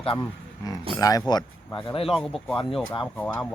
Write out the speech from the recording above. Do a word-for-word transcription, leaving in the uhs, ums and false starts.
กรรม อืมหลายโพด บาดก็เลยลองอุปกรณ์โยก arm เขา arm.